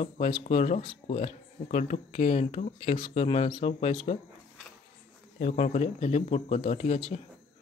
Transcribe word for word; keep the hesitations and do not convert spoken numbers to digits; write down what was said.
Y ସ୍କୋୟାରର square equal to k into x square minus of y square। ଏବେ କ'ଣ କରିବା? Value put କରିଦେବା, ଠିକ୍ ଅଛି।